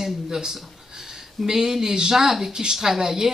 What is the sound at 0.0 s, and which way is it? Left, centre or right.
Speech, centre.